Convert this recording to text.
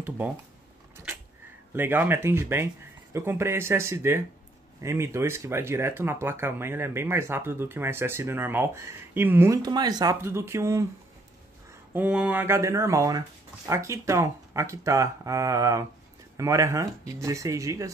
Muito bom. Legal, me atende bem. Eu comprei esse SSD M2 que vai direto na placa-mãe. Ele é bem mais rápido do que um SSD normal e muito mais rápido do que um HD normal, né? Aqui então, aqui tá a memória RAM de 16 GB.